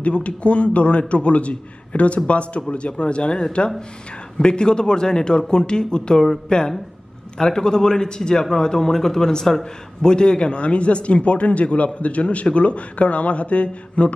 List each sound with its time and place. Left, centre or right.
0.0 s a man's voice: left
7.3 s a man's voice: left
9.6 s speech: left